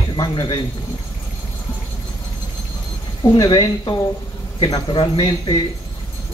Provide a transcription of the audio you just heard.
Magno evento. Un evento que naturalmente